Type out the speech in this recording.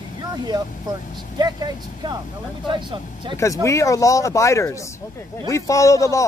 Your hip for decades to come. Now let me tell you something. Because we are law abiders. We follow the law.